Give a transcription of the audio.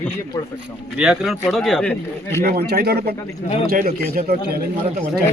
ये पढ़ सकता हूँ। व्याकरण पढ़ोगे आप? એમને વંચાઈ દો ને, પણ વંચાઈ દો કે છે તો ચેલેન્જ મારે તો વંચાઈ.